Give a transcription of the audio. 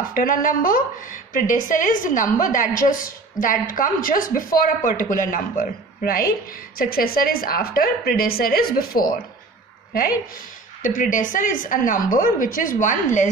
After a number. Predecessor is the number that comes just before a particular number, right? Successor is after, predecessor is before, right? The predecessor is a number which is one less